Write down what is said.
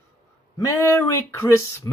Merry Christmas.